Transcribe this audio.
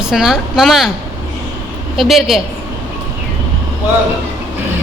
மாமா எப்படி இருக்கு?